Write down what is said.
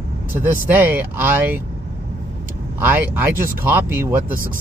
To this day, I just copy what the